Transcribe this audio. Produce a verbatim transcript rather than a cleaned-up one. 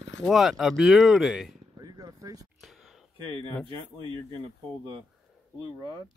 What a beauty. Oh, you got a face. Okay, now gently you're gonna pull the blue rod.